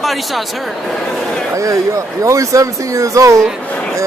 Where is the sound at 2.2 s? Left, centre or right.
Right.